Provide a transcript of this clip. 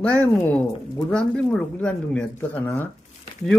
前も5段でも6段でもやったかな。